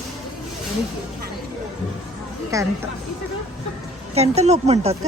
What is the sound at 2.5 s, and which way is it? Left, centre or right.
Speech, centre.